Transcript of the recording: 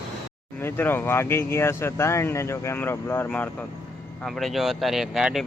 મિત્રો, વાગી ગયા છે 3 ને જો કેમેરો બ્લર મારતો. આપણે જો અત્યારે એક ગાડી.